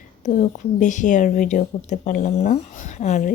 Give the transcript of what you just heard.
তো খুব বেশি আর ভিডিও করতে পারলাম না। আর।